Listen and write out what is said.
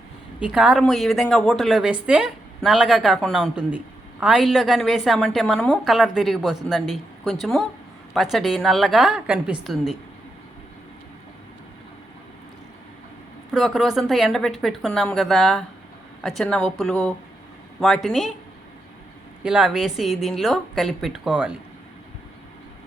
ఈ కారము ఈ విధంగా ఊటలో వేస్తే నల్లగా కాకుండా ఉంటుంది. ఆయిల్లో కానీ వేసామంటే మనము కలర్ తిరిగిపోతుందండి, కొంచెము పచ్చడి నల్లగా కనిపిస్తుంది. ఇప్పుడు ఒక రోజంతా ఎండబెట్టి పెట్టుకున్నాము కదా ఆ చిన్న ఉప్పులు, వాటిని ఇలా వేసి దీనిలో కలిపి పెట్టుకోవాలి.